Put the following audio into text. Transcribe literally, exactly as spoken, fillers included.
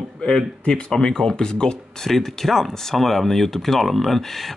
Ett tips av min kompis Gottfrid Krantz. Han har även en YouTube-kanal. Men